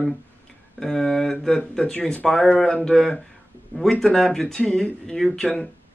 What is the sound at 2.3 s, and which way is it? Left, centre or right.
Speech, centre.